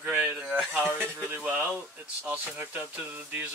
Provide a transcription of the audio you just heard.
Great. It powers really well. It's also hooked up to the diesel.